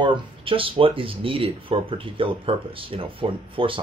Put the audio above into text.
just what is needed for a particular purpose, you know, for